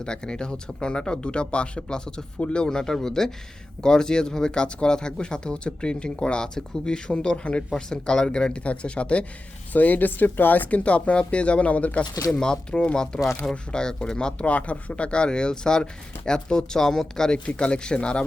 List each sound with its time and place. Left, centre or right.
0.0 s speech: left
7.7 s speech: centre
9.7 s speech: left
10.7 s speech: left
12.4 s speech: centre
14.4 s speech: left; by 17.3 s centre
17.3 s speech: left